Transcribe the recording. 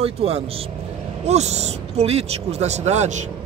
8 anos. Os políticos da cidade,